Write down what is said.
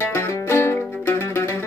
(no speech)